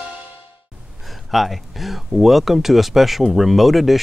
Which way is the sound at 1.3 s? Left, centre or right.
Centre.